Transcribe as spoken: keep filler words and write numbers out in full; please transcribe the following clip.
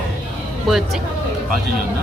뭐였지? 바질이었나?